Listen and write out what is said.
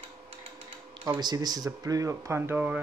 Obviously this is a Bluelock Pandora.